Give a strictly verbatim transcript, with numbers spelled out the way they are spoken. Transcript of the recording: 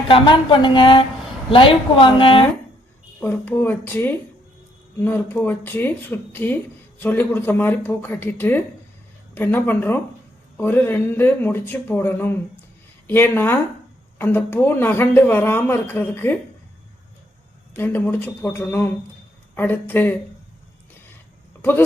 Comment பண்ணுங்க, லைவ்க்கு வாங்க. ஒரு பூ வச்சு இன்னொரு பூ வச்சு சுற்றி சொல்லி கொடுத்த மாதிரி பூ கட்டிட்டு இப்போ என்ன பண்ணுறோம், ஒரு ரெண்டு முடிச்சு போடணும். ஏன்னா அந்த பூ நகண்டு வராமல் இருக்கிறதுக்கு ரெண்டு முடிச்சு போட்டுடணும். அடுத்து புது.